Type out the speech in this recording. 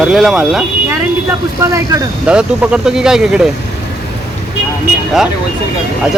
भरलेला माल ना? गॅरंटीचा पुष्पाताईकडं. दादा, तू पकडतो की काय खेकडे? हा? अच्छा.